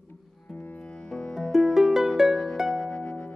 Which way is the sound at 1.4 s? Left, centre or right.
Centre.